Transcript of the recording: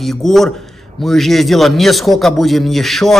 Егор. Мы уже сделали несколько, будем еще.